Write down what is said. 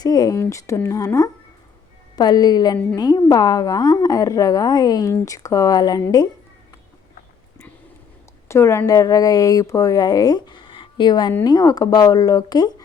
వేయించుతున్నాను. పల్లీలన్నీ బాగా ఎర్రగా వేయించుకోవాలండి. చూడండి, ఎర్రగా వేగిపోయాయి. ఇవన్నీ ఒక బౌల్లోకి.